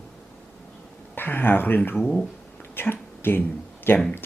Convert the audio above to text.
ถ้าหากเรียนรู้ชัดเจนแจ่ม